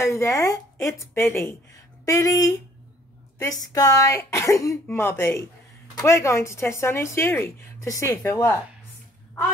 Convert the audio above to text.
Hello there, it's Billy. Billy, this guy, and Mobby. We're going to test our new theory to see if it works.